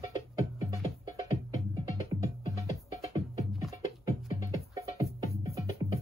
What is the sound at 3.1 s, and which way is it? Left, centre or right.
Music, centre.